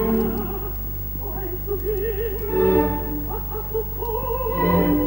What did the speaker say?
Weißt du hin? Was hast du vor?